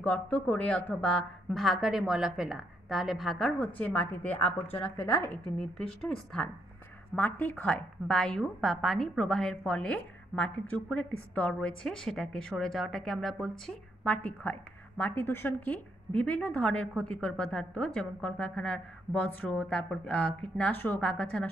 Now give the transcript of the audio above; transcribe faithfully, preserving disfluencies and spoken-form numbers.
গর্ত করে অথবা ভাগাড়ে ময়লা ফেলা। তাহলে ভাগাড় হচ্ছে মাটিতে আবর্জনা ফেলার একটি নির্দিষ্ট স্থান। মাটি ক্ষয়, বায়ু বা পানি প্রবাহের ফলে মাটির যে উপরে একটি স্তর রয়েছে সেটাকে সরে যাওয়াটাকে আমরা বলছি মাটি ক্ষয়। মাটি দূষণ কি? বিভিন্ন ধরনের ক্ষতিকর পদার্থ যেমন কলকারখানার বজ্র, তারপর কীটনাশক, আগাছানাশক।